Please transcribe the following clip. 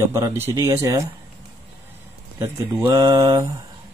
Peran di sini guys ya. Dan kedua.